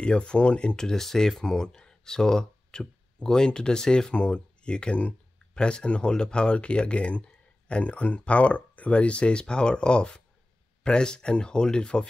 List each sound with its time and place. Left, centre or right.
0.0 s speech: left